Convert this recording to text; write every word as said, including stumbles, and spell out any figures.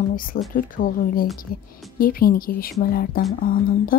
Ve Sıla Türkoğlu ile ilgili yepyeni gelişmelerden anında.